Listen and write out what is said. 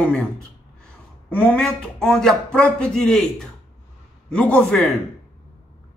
Momento. Um momento onde a própria direita, no governo,